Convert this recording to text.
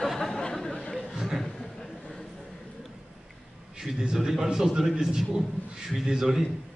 Je suis désolé. C'est pas le sens de la question. Je suis désolé.